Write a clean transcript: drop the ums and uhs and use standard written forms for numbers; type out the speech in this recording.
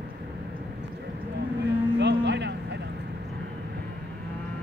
Go, lie down, lie down.